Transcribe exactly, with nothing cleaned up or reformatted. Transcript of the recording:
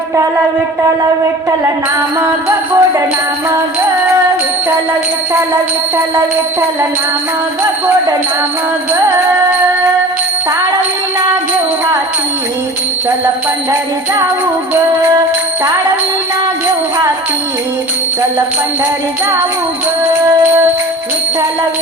विठ्ठल विठ्ठल विठ्ठल नाम ग गोड नाम ग. विठ्ठल विठ्ठल विठ्ठल विठ्ठल नाम ग गोड नाम ग. टाळवीना घेऊ हाती, चल पंढरी जाऊ ग. टाळवीना घेऊ हाती, चल पंढरी जाऊ ग. विठ्ठल.